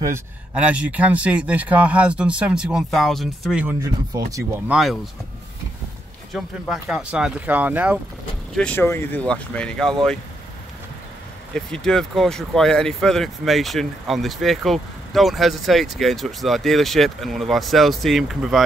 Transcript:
And as you can see, this car has done 71,341 miles. Jumping back outside the car now, just showing you the last remaining alloy. If you do of course require any further information on this vehicle, don't hesitate to get in touch with our dealership and one of our sales team can provide.